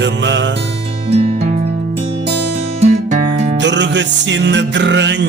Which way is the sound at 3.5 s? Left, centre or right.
Right.